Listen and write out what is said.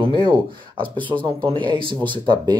Meu, as pessoas não estão nem aí se você tá bem.